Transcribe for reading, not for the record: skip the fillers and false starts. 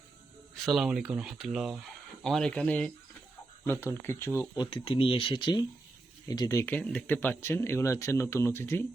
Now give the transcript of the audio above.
আসসালামু আলাইকুম রহমতুল্লাহ। আমার এখানে নতুন কিছু অতিথি নিয়ে এসেছি। এই যে দেখতে পাচ্ছেন, এগুলো হচ্ছে নতুন অতিথি।